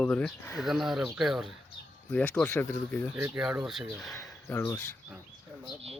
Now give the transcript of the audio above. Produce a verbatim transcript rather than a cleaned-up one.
ಹೌದು ರೀ. ಇದನ್ನು ರಬ್ಕೈ ಅವ್ರಿ. ಎಷ್ಟು ವರ್ಷ ಐತ್ರಿ ಇದಕ್ಕೆ ಈಗ? ಏಕ ಎರಡು ವರ್ಷ ಆಗ್ಯಾವ. ಎರಡು ವರ್ಷ. ಹಾಂ.